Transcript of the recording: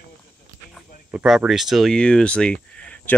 The property still used the